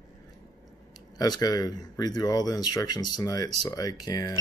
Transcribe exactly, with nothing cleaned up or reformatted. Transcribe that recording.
I just gotta read through all the instructions tonight so I can.